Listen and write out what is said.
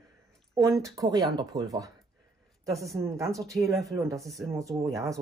Und Korianderpulver. Das ist ein ganzer Teelöffel und das ist immer so, ja, so.